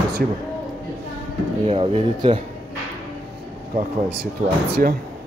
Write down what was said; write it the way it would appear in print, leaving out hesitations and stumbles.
Spasibo. Ja, vidite kakva je situacija.